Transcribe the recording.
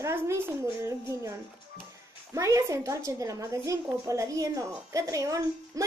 Nu-i singurul ghinion. Maria se întoarce de la magazin cu o pălărie nouă. Către Ion.